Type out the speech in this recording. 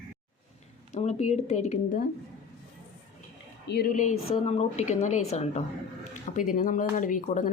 നമ്മളിപ്പോൾ ഈ എടുത്തിരിക്കുന്നത് ഈ ഒരു ലേസ് നമ്മൾ ഒട്ടിക്കുന്ന ലേസാണ് കേട്ടോ. അപ്പോൾ ഇതിനെ നമ്മൾ നടുവിൽ കൂടെ ഇങ്ങനെ.